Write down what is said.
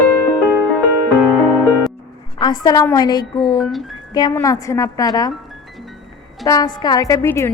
আসসালামু আলাইকুম, কেমন আছেন আপনারা? তা আজকে আরেকটা ভিডিও।